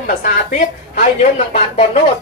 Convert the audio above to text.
ភាសាទៀត ហើយញោមនឹងបានបុណ្យនោះ។